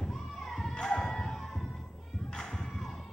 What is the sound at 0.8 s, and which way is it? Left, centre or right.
Music, centre.